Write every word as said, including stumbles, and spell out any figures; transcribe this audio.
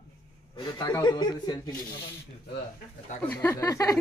ওই যে তাকাও, তোমার সাথে সেলফি নিবি দাদা, তাকাও তোমার সাথে।